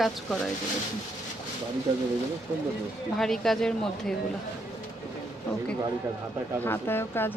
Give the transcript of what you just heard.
কাজ করা, এই যে দেখুন। ভারী কাজের এগুলো সুন্দর ড্রেস। ভারী কাজের মধ্যে এগুলো। ওকে, ভারী কাজ, হাতা কাজ আছে। হাতায়ও কাজ।